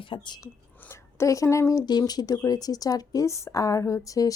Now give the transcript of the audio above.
দেখাচ্ছি। তো এখানে আমি ডিম সিদ্ধ করেছি 4 পিস, আর হচ্ছে।